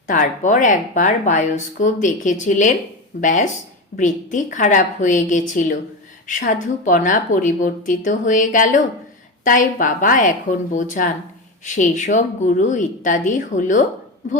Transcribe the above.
তারপর একবার বায়োস্কোপ দেখেছিলেন, ব্যাস বৃত্তি খারাপ হয়ে গেছিল, সাধুপনা পরিবর্তিত হয়ে গেল। তাই বাবা এখন বোঝান, সেই সব গুরু ইত্যাদি হল।